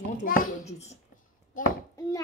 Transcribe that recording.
You want to open your juice? No.